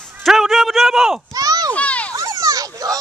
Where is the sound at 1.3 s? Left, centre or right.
Right.